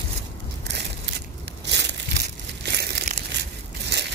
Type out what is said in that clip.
(no speech)